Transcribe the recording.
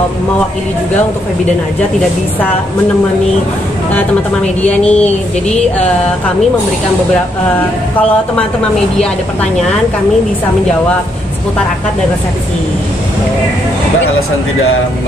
Mewakili juga untuk Feby dan Aja tidak bisa menemani teman-teman media nih. Jadi kami memberikan beberapa, kalau teman-teman media ada pertanyaan, kami bisa menjawab seputar akad dan resepsi. Mbak, alasan tidak